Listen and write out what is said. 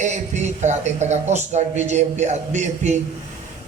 AFP, ating taga Coast Guard, BJMP at BFP.